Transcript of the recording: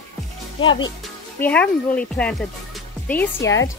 Yeah, we haven't really planted these yet.